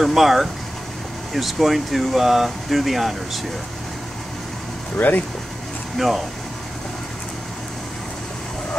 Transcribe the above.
Mark is going to do the honors here. You ready? No.